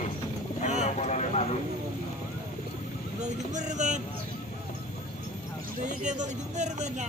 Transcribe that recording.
35. Bang Jember, Ban. Bang Jember, Ban.